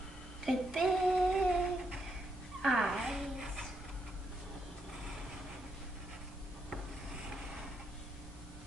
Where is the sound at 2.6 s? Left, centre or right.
Centre.